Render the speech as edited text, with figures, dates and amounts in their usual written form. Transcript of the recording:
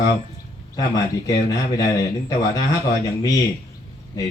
สามารถที่แก้ปัญหาไปได้ระยะหนึ่งแต่ว่าถ้าหากว่ายังมี ใน